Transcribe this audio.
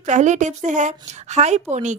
पहली टिप्स है high pony.